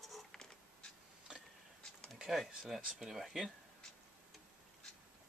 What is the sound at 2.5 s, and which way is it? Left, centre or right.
Speech, centre.